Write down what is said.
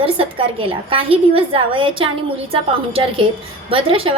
सत्कार केला. काही दिवस जावयाचा आणि मुलीचा पाहुणचार घेत भद्रश्रवा.